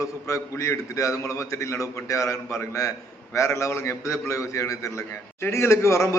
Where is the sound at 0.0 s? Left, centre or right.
Left.